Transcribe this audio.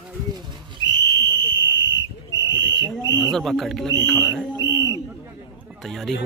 ये देखिए Nazarbagh kite club ये खड़ा है, तैयारी हो।